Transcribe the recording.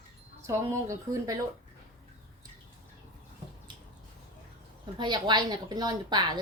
2 โมงกลางคืนไปโลด คันไผอยากไวน่ะก็ไปนอนอยู่ป่าเลย